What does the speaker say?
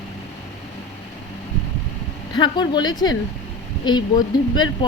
ঠাকুর বলেছেন, এই বৈধব্যের।